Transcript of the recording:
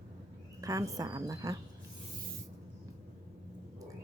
ข้าม3นะคะ